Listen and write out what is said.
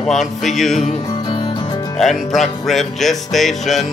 Want for you. And proc rev gestation.